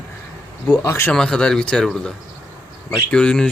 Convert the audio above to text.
Bu akşama kadar biter burada. Bak gördüğünüz.